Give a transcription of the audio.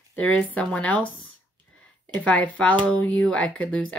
There is someone else. If I follow you, I could lose